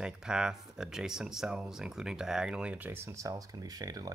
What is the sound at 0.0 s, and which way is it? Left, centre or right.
Speech, centre.